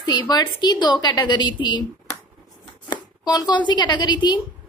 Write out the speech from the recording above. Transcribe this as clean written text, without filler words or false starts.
थी। वर्ड्स की दो कैटेगरी थी। कौन कौन सी कैटेगरी थी?